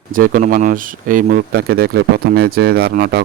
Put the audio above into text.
যে কোনো মানুষ এই মোরগটাকে দেখলে প্রথমে যে ধারণাটা